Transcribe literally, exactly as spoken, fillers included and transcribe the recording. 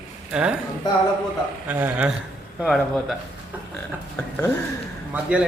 ఆ? అంతా అలపోతా. ఆ, వడపోతా. మధ్యలో.